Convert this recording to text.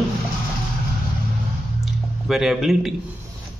Variability.